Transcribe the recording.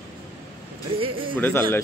फुडें चालले.